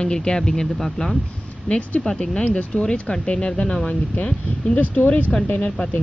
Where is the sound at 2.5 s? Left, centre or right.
Left.